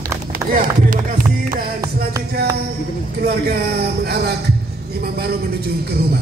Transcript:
Ya, terima kasih, dan selanjutnya keluarga mengarak imam baru menuju ke rumah.